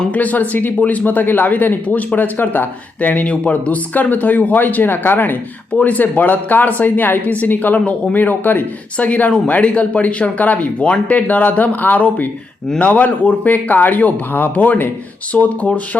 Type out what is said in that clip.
Ankleshwar city police મથકે લાવી તેની પૂછપરછ કરતા તેણીની ઉપર દુષ્કર્મ થયું હોય, જેના કારણે પોલીસે બળાત્કાર સહિતની આઈપીસીની કલમનો ઉમેરો કરી સગીરાનું મેડિકલ પરીક્ષણ કરાવી વોન્ટેડ નરાધમ આરોપી નવલ ઉર્ફે કાળિયો ભાભોરને શોધખોળ.